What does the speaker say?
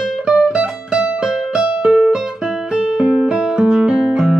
(no speech)